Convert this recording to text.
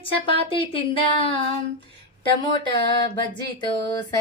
చపాతీ తిందాం, టమోటా బజ్జీతో.